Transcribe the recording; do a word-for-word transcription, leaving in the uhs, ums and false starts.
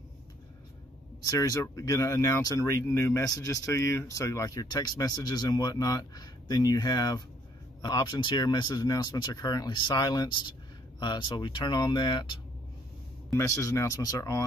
Siri's gonna announce and read new messages to you, so like your text messages and whatnot. Then you have uh, options here. Message announcements are currently silenced, uh, so we turn on that. Message announcements are on.